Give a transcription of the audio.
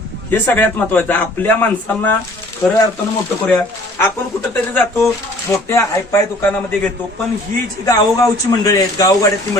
हे सगळ्यात महत्वाचं आहे. आपल्या माणसांना खऱ्या अर्थानं मोठं करूया. आपण कुठंतरी जातो, मोठ्या हायफाय दुकानामध्ये घेतो, पण ही जी गावोगावची मंडळी आहेत, गावगाड्यातली.